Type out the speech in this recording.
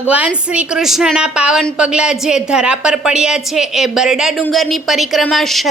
ભગવાન શ્રી કૃષ્ણના પાવન પગલાં જે ધરા પર પડ્યા છે એ બરડા ડુંગરની પરિક્રમા.